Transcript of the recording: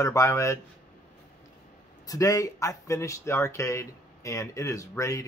Biomed. Today I finished the arcade and it is ready to